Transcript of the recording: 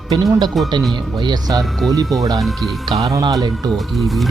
పెనుగొండ కోటని వైఎస్ఆర్ కోల్పోవడానికి కారణాలేంటో ఈ